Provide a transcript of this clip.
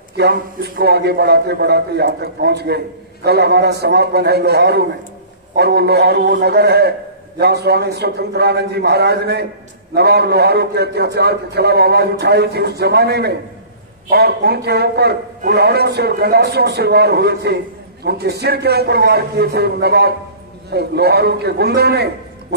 कि हम इसको आगे बढ़ाते बढ़ाते यहाँ तक पहुंच गए। कल हमारा समापन है लोहारू में, और वो लोहारू वो नगर है जहाँ स्वामी स्वतंत्रानंद जी महाराज ने नवाब लोहारू के अत्याचार के खिलाफ आवाज उठाई थी उस जमाने में, और उनके ऊपर कुल्हाड़ों से और गंडासों से वार हुए थे, उनके सिर के ऊपर वार किए थे नवाब लोहारू के गुंडों ने।